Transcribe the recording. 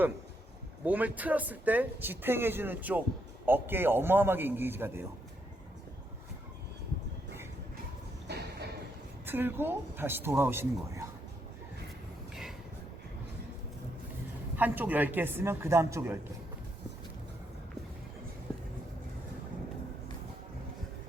몸을 틀었을 때 지탱해주는 쪽 어깨에 어마어마하게 engage가 돼요. 틀고 다시 돌아오시는 거예요. 한쪽 10개 했으면 그 다음 쪽 10개.